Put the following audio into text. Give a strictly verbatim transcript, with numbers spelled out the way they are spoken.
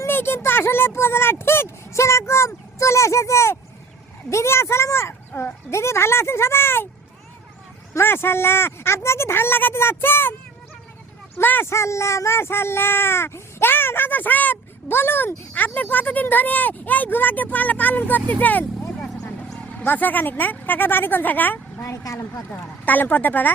কিন্তু আসলে উপজেলা ঠিক সেরকম চলে এসেছে। দিদি আসসালাম, দিদি ভালো আছেন সবাই? মাশাল্লাহ। আপনার কি ধান লাগাতে যাচ্ছেন? মাশাল্লাহ মাশাল্লাহ। এ রাজা সাহেব বলুন, আপনি কতদিন ধরে এই গুড়াকে পালন করতেছেন? বছর খানেক না? কাকার বাড়ি কোন জায়গা? বাড়ি তালম পদ্মপাড়া। তালম পদ্মপাড়া।